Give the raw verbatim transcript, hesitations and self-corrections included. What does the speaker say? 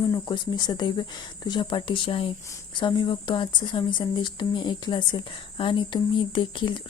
नकोस, मी सदैव तुझ्या पाठीशी आहे. स्वामी भक्तो, आजचा स्वामी संदेश तुम्ही ऐकला असेल आणि तुम्ही देखील.